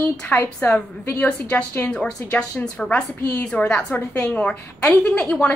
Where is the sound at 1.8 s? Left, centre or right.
Centre.